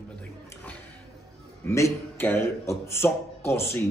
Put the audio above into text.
Mikkel og Tsokkosin.